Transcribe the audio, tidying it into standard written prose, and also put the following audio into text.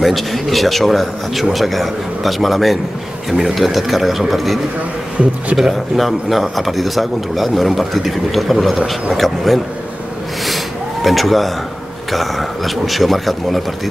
Menys, i si a sobre et sumes a que vas malament i al minut 30 et carregues el partit. Sí, però no, el partit estava controlat, no era un partit dificultós per nosaltres, en cap moment. Penso que l'expulsió ha marcat molt el partit.